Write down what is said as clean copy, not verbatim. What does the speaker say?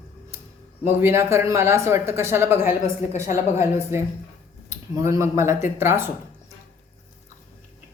मग विनाकारण मला असं वाटतं कशाला बघायला बसले, कशाला बघायला बसले, म्हणून मग मला ते त्रास होतो.